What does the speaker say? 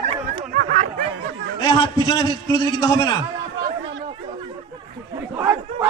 এই হাত পিছনে তুলে দিলে কিন্তু হবে না।